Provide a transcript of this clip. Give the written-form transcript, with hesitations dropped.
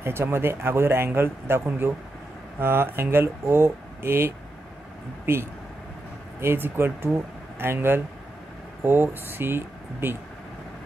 ह्याच्यामध्ये अगोदर अँगल दाखवून घेऊ. Angle OAB is equal to angle OCD.